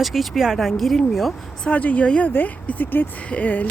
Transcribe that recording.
Başka hiçbir yerden girilmiyor. Sadece yaya ve bisiklet.